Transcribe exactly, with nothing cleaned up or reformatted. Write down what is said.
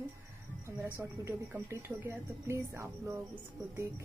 और मेरा short video भी कंप्लीट हो गया है, तो प्लीज़ आप लोग उसको देखें।